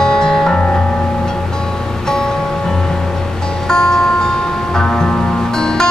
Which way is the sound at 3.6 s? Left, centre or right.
Centre.